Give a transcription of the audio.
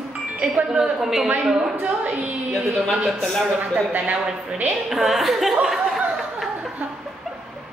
Es cuando tomáis mucho y Ya te tomaste hasta el agua. Tomaste hasta el agua al florero.